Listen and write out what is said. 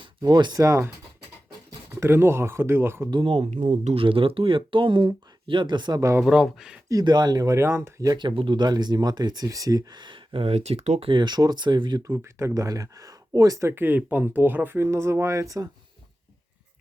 Ось ця тринога ходила ходуном, ну, дуже дратує, тому я для себе обрав ідеальний варіант, як я буду далі знімати ці всі тіктоки, шорти в YouTube і так далі. Ось такий пантограф він називається.